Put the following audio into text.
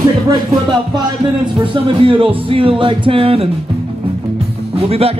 Take a break for about 5 minutes. For some of you, it'll feel like 10, and we'll be back.